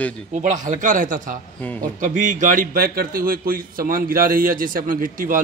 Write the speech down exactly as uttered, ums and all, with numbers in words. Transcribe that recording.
वो बड़ा हल्का रहता था। और कभी गाड़ी बैक करते हुए कोई सामान गिरा रही है, जैसे अपना गिट्टी बालू।